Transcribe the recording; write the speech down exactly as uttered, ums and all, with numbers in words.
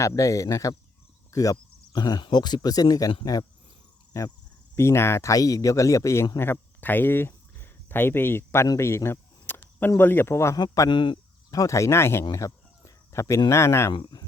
บได้นะครับ เกือบ หกสิบเปอร์เซ็นต์ด้วยกันนะครับ นะครับ ปีหน้าไถอีกเดี๋ยวก็เรียบไปเองนะครับ ไถ ไถไปอีกปั้นไปอีกนะครับ มันบ่เรียบเพราะว่าเขาปั้นเขาไถหน้าแห้งนะครับ ถ้าเป็นหน้าน้ำ